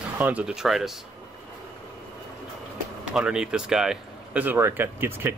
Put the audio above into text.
Tons of detritus underneath this guy. This is where it gets kicked.